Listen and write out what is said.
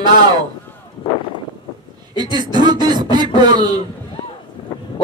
Now, it is through these people.